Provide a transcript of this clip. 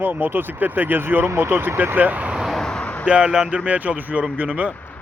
Motosikletle geziyorum. Motosikletle değerlendirmeye çalışıyorum günümü.